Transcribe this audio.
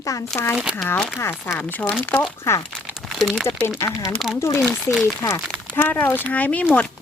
ตาลทรายขาวค่ะ 3 ช้อนโต๊ะค่ะ ตัวนี้จะเป็นอาหารของจุลินทรีย์ค่ะ ถ้าเราใช้ไม่หมด